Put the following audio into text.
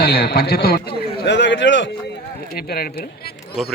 పంచతో. ఏం పేరు ఆయన పేరు?